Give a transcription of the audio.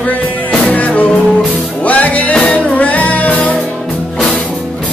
Bring that old wagon round.